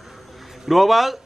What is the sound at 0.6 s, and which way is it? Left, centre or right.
Speech, centre.